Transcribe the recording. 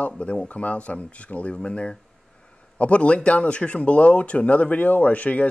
But they won't come out, so I'm just going to leave them in there. I'll put a link down in the description below to another video where I show you guys